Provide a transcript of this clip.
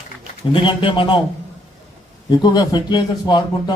ఎందుకంటే మనం ఎక్కువగా ఫెర్టిలైజర్స్ వాడుకుంటాం.